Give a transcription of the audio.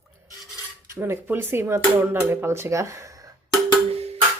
మనకి పులుసు మాత్రం ఉండాలి పలచగా.